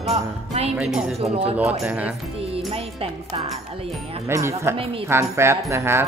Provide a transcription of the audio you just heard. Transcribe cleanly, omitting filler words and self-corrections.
ก็ไม่มีผงชูรสนะฮะ MSG ไม่แต่งสารอะไรอย่างเงี้ยค่ะ ไม่มี แล้วก็ไม่มี trans fat นะฮะ